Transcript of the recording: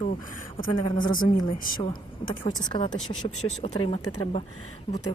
От ви, мабуть, зрозуміли, що так і хочеться сказати, що щоб щось отримати, треба бути.